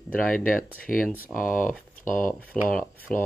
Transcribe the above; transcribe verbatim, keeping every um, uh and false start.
Dry date hints of floral.